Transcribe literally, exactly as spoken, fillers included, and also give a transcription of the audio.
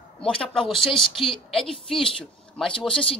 Mostrar para vocês que é difícil, mas se você seguir